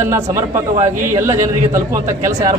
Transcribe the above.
ಸಮರ್ಪಕವಾಗಿ ಎಲ್ಲ ಜನರಿಗೆ ತಲುಪುವಂಥ ಕೆಲಸ ಯಾರು.